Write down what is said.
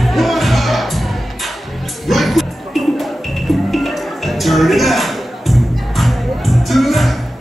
One hop. Right foot. Turn it out. To the left.